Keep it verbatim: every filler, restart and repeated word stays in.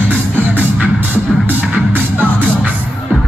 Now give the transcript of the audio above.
Botox.